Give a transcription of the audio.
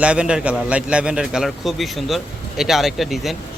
Lavender colour, light lavender colour, খুবই সুন্দর। এটা আরেকটা ডিজাইন।